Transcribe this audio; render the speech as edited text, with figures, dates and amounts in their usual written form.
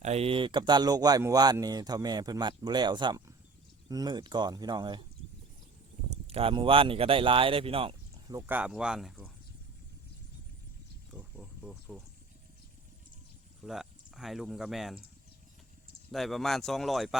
ไอ้กัปตันโลกไว้มื้อวานนี่ เฒ่าแม่เพิ่นมัดบ่แล้วซ้ำ มันมืดก่อนพี่น้องเอ้ย กะมื้อวานนี่ก็ได้หลายเด้พี่น้อง หลกกล้ามื้อวานนี่ พู้น พู้น พู้น พู้น พู้นละ ไฮ่ลุ่มก็แม่น ได้ประมาณ 200 ป